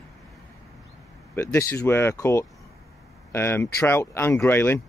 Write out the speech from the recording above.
But this is where I caught trout and grayling.